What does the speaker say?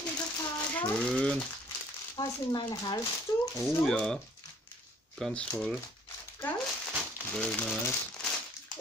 Diese Farbe. Schön. Was in meine Halstuch. Oh ja. Ganz toll. Gell? Very nice.